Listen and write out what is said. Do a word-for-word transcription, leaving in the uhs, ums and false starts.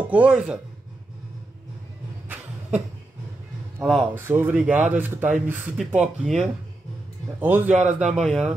Coisa. Olha lá, ó, sou obrigado a escutar M C Pipoquinha, onze horas da manhã.